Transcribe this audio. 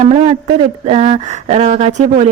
നമ്മൾ നാട്ടിലത്തെ റവ കാച്ചിയ പോലെ.